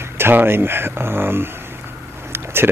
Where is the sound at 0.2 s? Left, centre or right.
Right.